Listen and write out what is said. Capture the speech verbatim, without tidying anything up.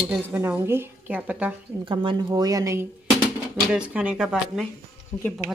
Noodles बनाऊंगी, क्या पता इनका मन हो या नहीं नूडल्स खाने का बाद में, क्योंकि बहुत।